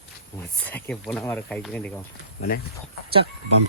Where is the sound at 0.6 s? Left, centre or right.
Centre.